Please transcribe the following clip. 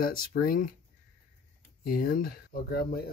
That spring, and I'll grab my